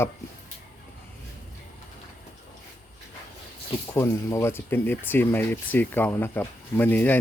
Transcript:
ทุกคนบ่ว่าจะเป็น FC ใหม่ FC เก่านะครับมื้อนี้ยาย